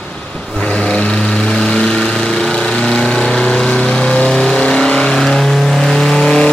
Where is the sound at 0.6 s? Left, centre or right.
Left.